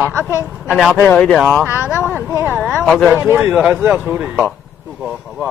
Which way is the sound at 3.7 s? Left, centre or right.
Right.